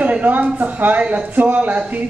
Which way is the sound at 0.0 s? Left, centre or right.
Right.